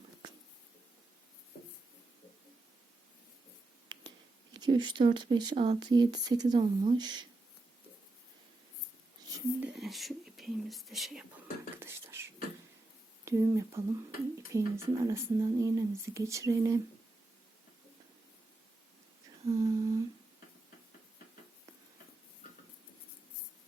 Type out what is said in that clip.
Bakın. 2, 3, 4, 5, 6, 7, 8 olmuş. Şimdi şu ipeğimizi de şey yapalım arkadaşlar. Düğüm yapalım. İpeğimizin arasından iğnemizi geçirelim.